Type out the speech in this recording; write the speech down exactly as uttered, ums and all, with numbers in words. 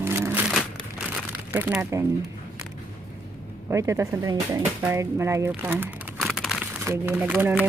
Check natin. Uy, twenty twenty-two expired. Malayo pa. Sige, naguno na.